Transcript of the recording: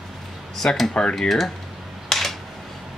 Second part here.